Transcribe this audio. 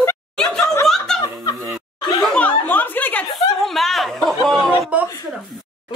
You don't want the Mom's gonna get so mad. Mom's gonna.